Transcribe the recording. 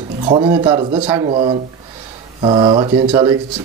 Qonuniy tarzda Chang'on va keyinchalik.